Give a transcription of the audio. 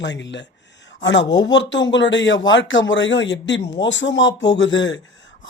இல்லை. ஆனால் ஒவ்வொருத்தவங்களுடைய வாழ்க்கை முறையும் எப்படி மோசமாக போகுது.